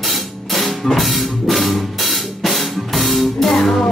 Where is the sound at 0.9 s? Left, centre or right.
Centre.